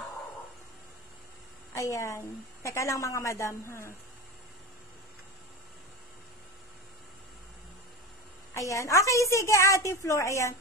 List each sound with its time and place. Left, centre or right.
1.7 s a woman's voice: left
8.5 s a woman's voice: left